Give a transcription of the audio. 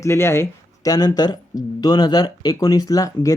घेतलेली आहे. त्यानंतर 2019ला.